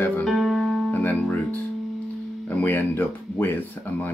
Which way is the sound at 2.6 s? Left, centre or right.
Left.